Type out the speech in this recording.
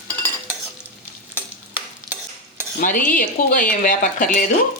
మరీ ఎక్కువగా ఏం వేపక్కర్లేదు.